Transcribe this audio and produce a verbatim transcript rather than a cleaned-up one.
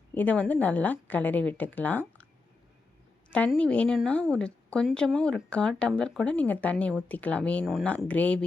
இதை வந்து நல்லா கிளறி விட்டுக்கலாம். தண்ணி வேணும்னா ஒரு கொஞ்சமாக ஒரு கால் டம்ளர் கூட நீங்கள் தண்ணி ஊற்றிக்கலாம் வேணும்னா கிரேவி.